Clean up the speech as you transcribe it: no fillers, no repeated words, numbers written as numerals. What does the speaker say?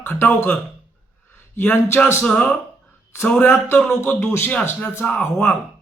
खटावकर यांच्यासह 74 लोक दोषी असल्याचा अहवाल.